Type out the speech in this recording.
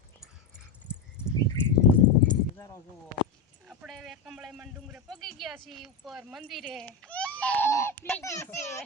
નજારો જુઓ. આપણે હવે કમળાઈમાન ડુંગરે પગી ગયા છીએ, ઉપર મંદિરે. થઈ ગયું છે.